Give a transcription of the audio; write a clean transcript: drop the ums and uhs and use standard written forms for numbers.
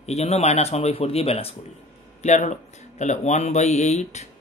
এই জন্য -1/4 দিয়ে ব্যালেন্স করলে। ক্লিয়ার হলো? তাহলে 1/8।